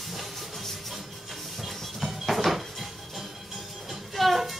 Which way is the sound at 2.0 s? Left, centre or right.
Centre.